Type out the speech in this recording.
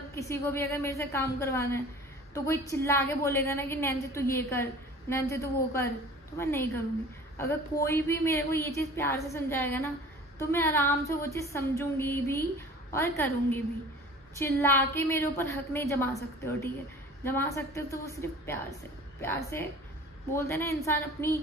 किसी को भी अगर मेरे से काम करवाना है तो कोई चिल्ला के बोलेगा ना कि नैन्सी तू ये कर, नैन्सी तू वो कर, तो मैं नहीं करूँगी। अगर कोई भी मेरे को ये चीज़ प्यार से समझाएगा ना तो मैं आराम से वो चीज़ समझूंगी भी और करूँगी भी। चिल्ला के मेरे ऊपर हक नहीं जमा सकते हो, ठीक है, जमा सकते हो तो वो सिर्फ प्यार से, प्यार से बोलते हैं ना, इंसान अपनी।